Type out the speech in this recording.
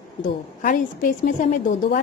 2। हर space में से हमें दो दो बार।